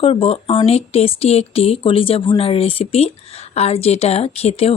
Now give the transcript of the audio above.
করব অনেক টেস্টি একটি কলিজা ভুনার রেসিপি, আর যেটা খেতেও।